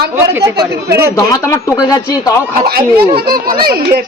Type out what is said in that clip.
ও খেতে পারে। পুরো দাঁত আমার টোকে গেছে, তাও খাচ্ছি ও।